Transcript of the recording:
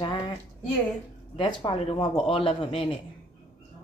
Giant? Yeah. That's probably the one with all of them in it.